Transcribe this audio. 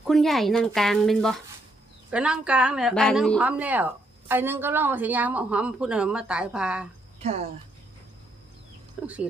คุณยายนั่งกลางแม่นบ่ ก็นั่งกลางเนี่ย บ้านนี้ ไอ้หนึงหอมแล้ว ไอ้หนึงก็ลองว่าสิย่างมาหอมผู้นั้นมาตายพา ค่ะ จังซี่